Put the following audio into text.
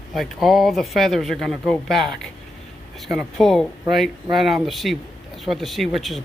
Like all the feathers are going to go back. It's going to pull right on the sea. That's what the SeaWych is